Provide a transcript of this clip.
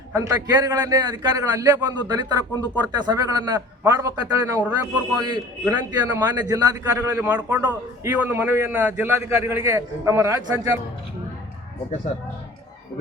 ಅಂತ ಕೇರಿಗಳನ್ನೇ ಅಧಿಕಾರಿಗಳು ಅಲ್ಲೇ ಬಂದು ದಲಿತರ ಕುಂದು ಕೊರತೆ ಸಭೆಗಳನ್ನು ಮಾಡ್ಬೇಕಂತೇಳಿ ನಾವು ಹೃದಯಪೂರ್ವಕವಾಗಿ ವಿನಂತಿಯನ್ನು ಮಾನ್ಯ ಜಿಲ್ಲಾಧಿಕಾರಿಗಳಲ್ಲಿ ಮಾಡಿಕೊಂಡು ಈ ಒಂದು ಮನವಿಯನ್ನು ಜಿಲ್ಲಾಧಿಕಾರಿಗಳಿಗೆ ನಮ್ಮ ರಾಜ್ಯ ಸಂಚಾರ. Okay sir.